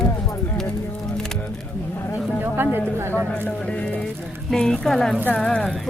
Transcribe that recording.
நெய் கலந்தார்.